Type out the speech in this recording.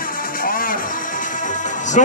और।